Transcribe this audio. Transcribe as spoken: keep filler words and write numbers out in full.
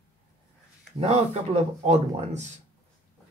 Now a couple of odd ones.